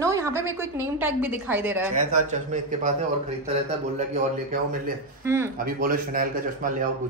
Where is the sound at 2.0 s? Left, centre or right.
Right.